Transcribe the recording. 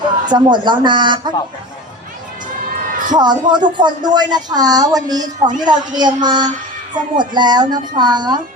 จะหมดแล้วนะ ขอโทษทุกคนด้วยนะคะ วันนี้ของที่เราเตรียมมาจะหมดแล้วนะคะ